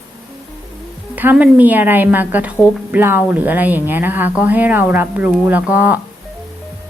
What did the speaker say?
ถ้ามันมีอะไรมากระทบเราหรืออะไรอย่างเงี้ยนะคะ ก็ให้เรารับรู้แล้วก็